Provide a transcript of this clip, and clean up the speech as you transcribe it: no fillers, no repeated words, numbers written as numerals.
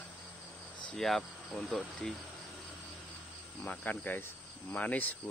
Siap untuk dimakan guys. Manis.